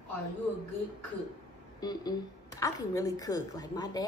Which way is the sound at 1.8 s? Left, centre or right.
Centre.